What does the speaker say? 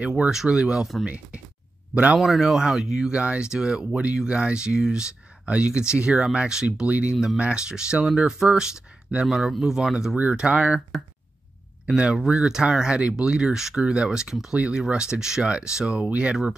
It works really well for me. But I want to know how you guys do it. What do you guys use? You can see here I'm actually bleeding the master cylinder first. Then I'm going to move on to the rear tire. And the rear tire had a bleeder screw that was completely rusted shut, so we had to